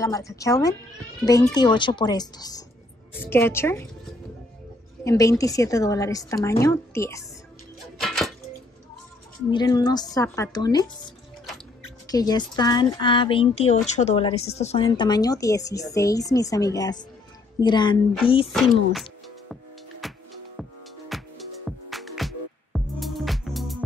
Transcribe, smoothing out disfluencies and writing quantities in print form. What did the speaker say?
La marca Calvin, 28 por estos. Skechers en $27, tamaño 10. Miren unos zapatones que ya están a $28. Estos son en tamaño 16, mis amigas. Grandísimos.